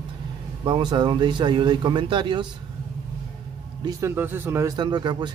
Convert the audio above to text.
Vamos a donde dice ayuda y comentarios. Listo, entonces una vez estando acá, pues